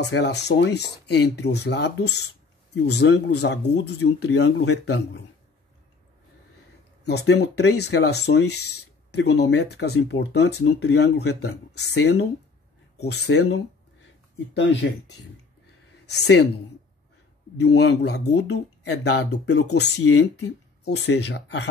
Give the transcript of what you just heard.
As relações entre os lados e os ângulos agudos de um triângulo retângulo. Nós temos três relações trigonométricas importantes num triângulo retângulo: seno, cosseno e tangente. Seno de um ângulo agudo é dado pelo quociente, ou seja, a